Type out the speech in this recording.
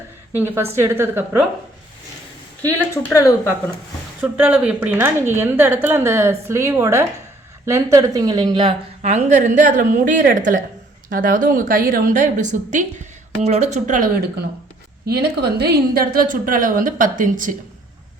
நீங்கள் ஃபஸ்ட்டு எடுத்ததுக்கப்புறம் கீழே சுற்றளவு பார்க்கணும். சுற்றளவு எப்படின்னா, நீங்கள் எந்த இடத்துல அந்த ஸ்லீவோட லென்த் எடுத்தீங்க இல்லைங்களா, அங்கேருந்து அதில் முடிகிற இடத்துல, அதாவது உங்கள் கை ரவுண்டை இப்படி சுற்றி உங்களோட சுற்றளவு எடுக்கணும். எனக்கு வந்து இந்த இடத்துல சுற்றளவு வந்து 10 இன்ச்சு.